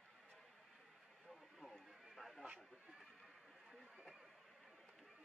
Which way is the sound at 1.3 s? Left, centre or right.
Centre.